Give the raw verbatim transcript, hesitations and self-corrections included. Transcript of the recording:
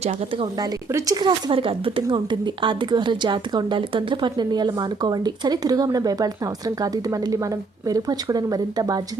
జాగ్రత్తగా ఉండాలి. వృశ్చిక రాశి వారికి అద్భుతంగా ఉంటుంది. ఆర్థిక వ్యవహారాలు జాగ్రత్తగా ఉండాలి. తొందరపాటు నిర్ణయాలు మానుకోవండి. శని తిరోగమనం భయపడాల్సిన అవసరం కాదు. ఇది మనల్ని మనం మెరుగుపరచుకోవడానికి మరింత బాధ్యత.